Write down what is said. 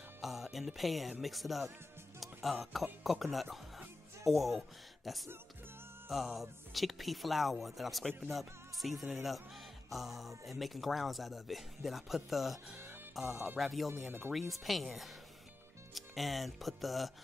In the pan, mix it up, coconut oil, that's chickpea flour that I'm scraping up, seasoning it up, and making grounds out of it. Then I put the ravioli in a greased pan and put the